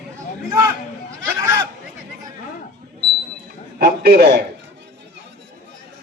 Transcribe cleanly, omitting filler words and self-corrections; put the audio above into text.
Empty raid.